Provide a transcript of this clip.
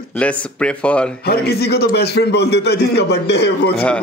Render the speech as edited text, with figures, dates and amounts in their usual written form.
Let's pray for. हर किसी को तो बेस्ट फ्रेंड बोल देता है जिसका बर्थडे है वो।